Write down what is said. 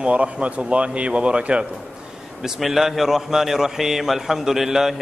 ورحمة الله وبركاته. بسم الله الرحمن الرحيم. الحمد لله.